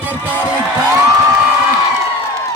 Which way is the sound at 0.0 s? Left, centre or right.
Right.